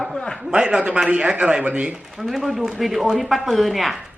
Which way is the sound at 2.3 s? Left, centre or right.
Centre.